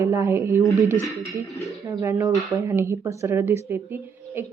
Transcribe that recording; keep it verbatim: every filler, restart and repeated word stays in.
आहे. ही उभी दिसते ती नव्याण्णव रुपये आणि ही पसरट दिसते ती एक.